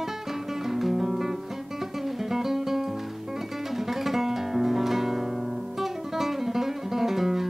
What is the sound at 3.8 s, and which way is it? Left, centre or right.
Guitar, centre.